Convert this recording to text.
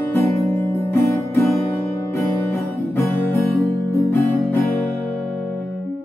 (no speech)